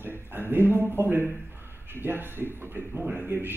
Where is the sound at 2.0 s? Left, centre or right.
Right.